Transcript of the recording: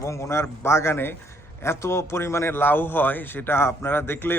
এবং ওনার বাগানে এত পরিমাণে লাউ হয় সেটা আপনারা দেখলে।